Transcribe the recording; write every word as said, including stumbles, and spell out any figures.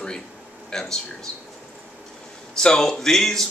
Three atmospheres. So these